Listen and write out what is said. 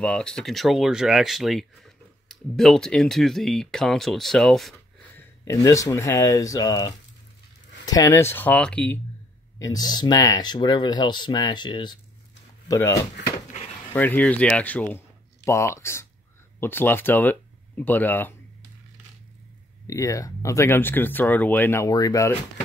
Box. The controllers are actually built into the console itself. And this one has tennis, hockey, and Smash, whatever the hell Smash is. But right here's the actual box, what's left of it. But yeah, I think I'm just going to throw it away and not worry about it.